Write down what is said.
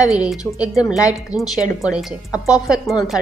આવી રહી છું, એકદમ light green shade પડે છે. આ પરફેક્ટ મોહનથાળ.